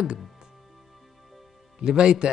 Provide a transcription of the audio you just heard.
لبيت.